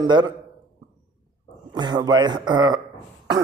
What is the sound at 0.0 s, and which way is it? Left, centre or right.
Speech, centre.